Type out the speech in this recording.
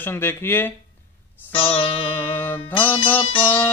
देखिए, सा ध ध प।